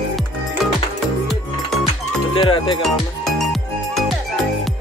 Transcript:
Tulira ate ka mama.